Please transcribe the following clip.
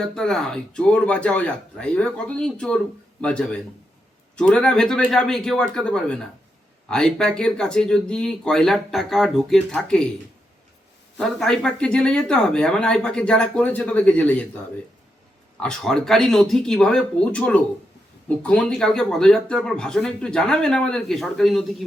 যাত্রা না, চোর বাঁচাও যাত্রা। এইভাবে কতদিন চোর বাঁচাবেন? চোরেরা ভেতরে যাবে, কেউ আটকাতে পারবে না। আইপ্যাকের কাছে যদি কয়লার টাকা ঢুকে থাকে তাহলে তো আইপ্যাককে জেলে যেতে হবে, মানে আইপ্যাকে যারা করেছে তাদেরকে জেলে যেতে হবে। আর সরকারি নথি কিভাবে পৌঁছলো, মুখ্যমন্ত্রী কালকে পদযাত্রার পর ভাষণে একটু জানাবেন আমাদেরকে সরকারি নথি।